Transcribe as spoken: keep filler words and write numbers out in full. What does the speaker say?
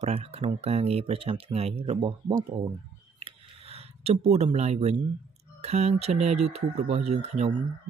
ប្រាស់ក្នុងការងារប្រចាំថ្ងៃរបស់បងប្អូន។ ចំពោះតម្លៃវិញ ខាង Channel YouTube របស់យើងខ្ញុំ។